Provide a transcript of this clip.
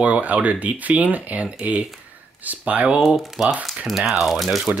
Foil Elder Deep Fiend and a Spiral Buff Canal. And those were the